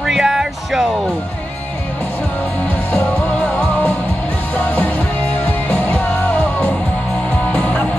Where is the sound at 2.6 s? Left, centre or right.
Left.